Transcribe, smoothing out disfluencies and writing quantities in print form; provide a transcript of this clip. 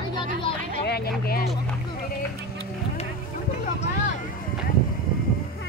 Kìa, nhìn kìa. Đi đi.